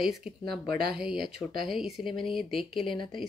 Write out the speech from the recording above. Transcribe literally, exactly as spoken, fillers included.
Size कितना बड़ा है या छोटा है, इसीलिए मैंने ये देख के लेना था।